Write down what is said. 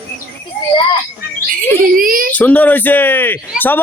সুন্দর হয়েছে সবাই।